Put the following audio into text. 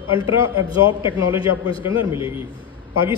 Ultra absorb technology आपको इसके अंदर मिलेगी। बाकी।